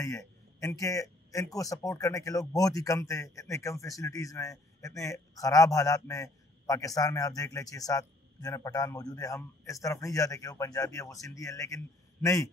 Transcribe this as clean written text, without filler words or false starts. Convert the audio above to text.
नहीं है। इनको सपोर्ट करने के लोग बहुत ही कम थे, इतने कम फैसिलिटीज़ में, इतने ख़राब हालात में। पाकिस्तान में आप देख लें 6-7 जो है पठान मौजूद है। हम इस तरफ नहीं जाते कि वो पंजाबी है, वो सिंधी है, लेकिन नहीं।